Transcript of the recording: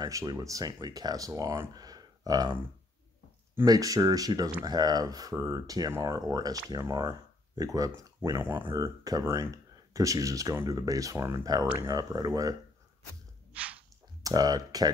Actually with Saintly Castle on. Make sure she doesn't have her TMR or STMR equipped. We don't want her covering because she's just going to the base form and powering up right away. Cat